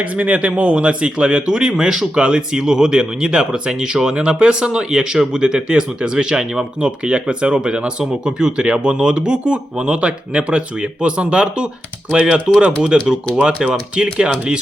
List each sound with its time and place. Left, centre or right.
0.0 s speech: right